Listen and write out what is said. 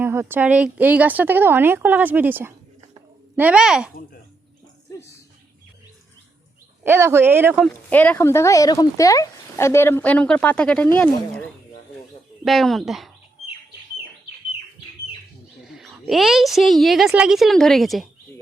হচ্ছে। আর এই এই গাছটা থেকে তো অনেক কলা গাছ বেরিয়েছে। নেবে? এ দেখো, এইরকম এরকম দেখো, এরকম তেল, আর এরকম এরকম করে পাতা কেটে নিয়ে নিয়ে যাবে ব্যাগের মধ্যে। এই সেই ইয়ে গাছ লাগিয়েছিলাম, ধরে গেছে।